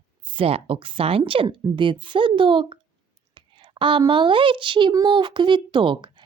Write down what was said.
Це Оксанчин дитсадок. А малечі, мов квіток.